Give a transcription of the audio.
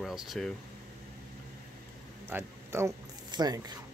Rails 2. I don't think.